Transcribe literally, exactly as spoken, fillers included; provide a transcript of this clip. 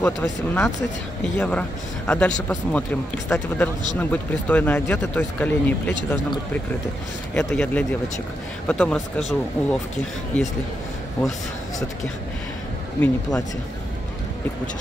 Вот восемнадцать евро. А дальше посмотрим. Кстати, вы должны быть пристойно одеты, то есть колени и плечи должны быть прикрыты. Это я для девочек. Потом расскажу уловки, если у вас все-таки мини-платье и куча.